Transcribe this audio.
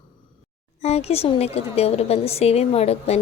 ಹಾಗೆ ಸುಮ್ಮನೆ ಕೂತಿದ್ದೆ. ಅವರು ಬಂದು ಸೇವೆ ಮಾಡೋಕೆ.